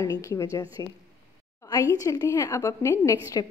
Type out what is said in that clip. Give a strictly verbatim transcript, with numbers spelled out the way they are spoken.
की वजह से। तो आइए चलते हैं अब अपने नेक्स्ट स्टेप।